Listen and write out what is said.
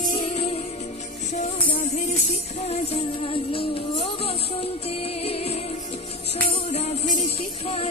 সৌরভের শিখা জাগলো বসন্তে, সৌরভের শিখা।